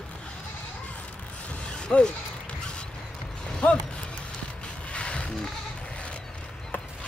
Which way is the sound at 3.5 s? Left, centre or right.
Left.